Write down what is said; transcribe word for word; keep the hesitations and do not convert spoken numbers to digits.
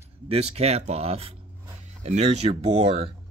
This cap off, and there's your bore.